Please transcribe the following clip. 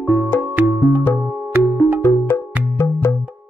(no speech)